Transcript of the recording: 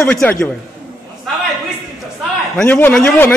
Вытягивай. Вставай, быстренько, вставай. На него, на него, на